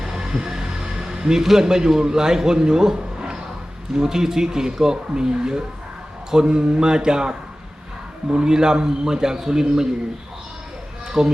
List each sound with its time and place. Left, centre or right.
0.0 s a man's voice: centre
11.2 s speech: centre